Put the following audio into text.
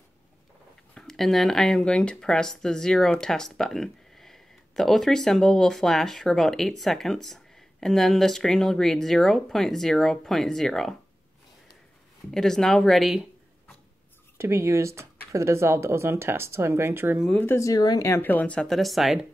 And then I am going to press the zero test button. The O3 symbol will flash for about 8 seconds, and then the screen will read 0.0.0. It is now ready to be used for the dissolved ozone test. So I'm going to remove the zeroing ampule and set that aside.